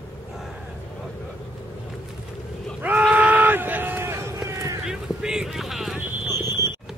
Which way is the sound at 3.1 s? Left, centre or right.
Right.